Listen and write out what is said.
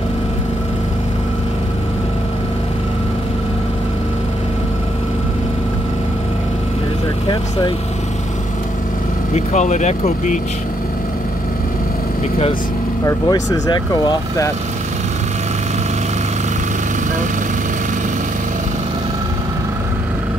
There's our campsite. We call it Echo Beach because our voices echo off that mountain.